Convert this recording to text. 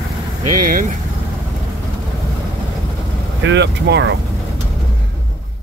And hit it up tomorrow.